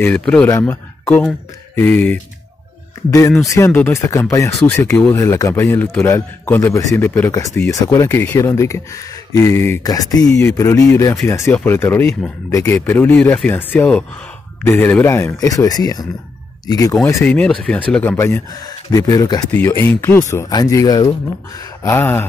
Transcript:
El programa con denunciando, ¿no?, esta campaña sucia que hubo de la campaña electoral contra el presidente Pedro Castillo. ¿Se acuerdan que dijeron de que Castillo y Perú Libre eran financiados por el terrorismo? De que Perú Libre era financiado desde el VRAEM, eso decían, ¿no? Y que con ese dinero se financió la campaña de Pedro Castillo. E incluso han llegado, ¿no?, a